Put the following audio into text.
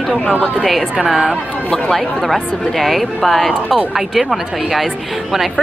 Don't know what the day is gonna look like for the rest of the day, but oh, I did want to tell you guys, when I first